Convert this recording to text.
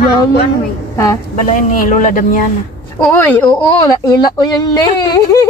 Kuan may. Ha? Balay ni Lola Damiana. Uy, oo, naila ko yun eh.